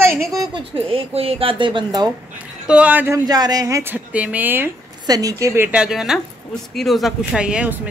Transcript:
ही नहीं कोई कुछ, कोई एक आधे बंदा हो। तो आज हम जा रहे हैं छत्ते में, सनी के बेटा जो है ना उसकी रोज़ा कुशाई है, उसमें।